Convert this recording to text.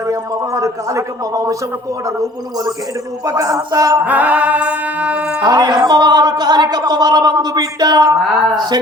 అమ్మవారు కాళికమ్మ వంశము తోడ రూపులు ఒలికేడు రూపకాంత అని అమ్మవారు కాళికమ్మ వరమందు బిడ్డ.